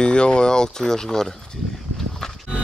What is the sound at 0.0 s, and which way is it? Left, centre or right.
Speech, left.